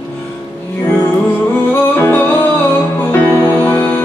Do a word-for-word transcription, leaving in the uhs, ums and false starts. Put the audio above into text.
You.